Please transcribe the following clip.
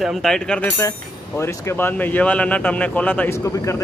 हम टाइट कर देते हैं। और इसके बाद में ये वाला नट हमने खोला था, इसको भी कर देते।